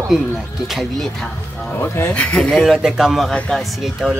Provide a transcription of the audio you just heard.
Nna ke tlhabile thata. Okay. Ke landlord ka moga ka se ke taola.